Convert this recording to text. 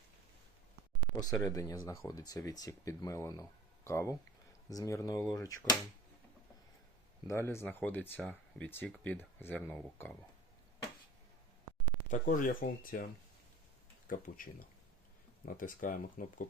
Посередині знаходиться відсік під мелену каву з мірною ложечкою. Далі знаходиться відсік під зернову каву. Також є функція капучино. Натискаємо кнопку.